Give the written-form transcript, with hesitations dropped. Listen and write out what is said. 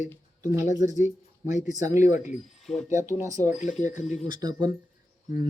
तुम्हाला जर जी माहिती चांगली वाटली किंवा त्यातून असं वाटलं की एखादी गोष्ट आपण.